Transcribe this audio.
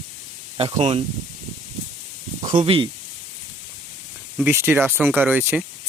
এখন খুবই বৃষ্টির আশঙ্কা রয়েছে।